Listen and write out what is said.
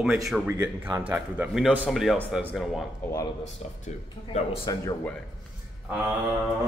Make sure we get in contact with them. We know somebody else that is going to want a lot of this stuff too. Okay. That will send your way.